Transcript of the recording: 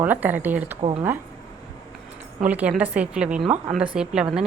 போல் திரட்டி எடுத்துக்கோங்க. உங்களுக்கு எந்த ஷேப்பில் வேணுமோ அந்த ஷேப்பில் வந்து.